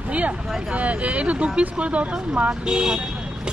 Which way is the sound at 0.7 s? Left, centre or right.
Right.